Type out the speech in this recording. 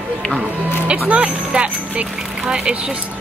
It's not that thick cut, it's just